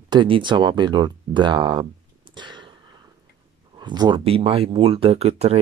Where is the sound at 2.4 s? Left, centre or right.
Centre.